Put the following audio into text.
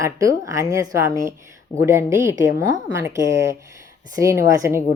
అటు ఆంజనేయ స్వామి గుడి అండి, ఇటేమో మనకి శ్రీనివాసుని గుడి.